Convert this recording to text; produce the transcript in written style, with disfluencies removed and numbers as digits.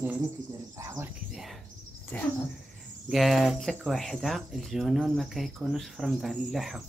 دايرين كي داير الأحوال كي داير. قالت لك واحدة الجنون ما كيكونوش في رمضان، لا.